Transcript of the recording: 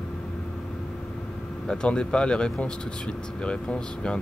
N'attendez pas les réponses tout de suite, les réponses viendront.